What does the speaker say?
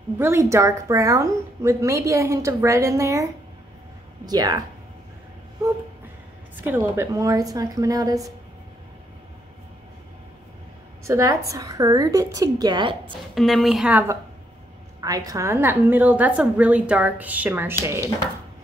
Really dark brown with maybe a hint of red in there. Yeah. Oop. Let's get a little bit more. It's not coming out as. So that's Herd to Get. And then we have Icon, that middle, that's a really dark shimmer shade.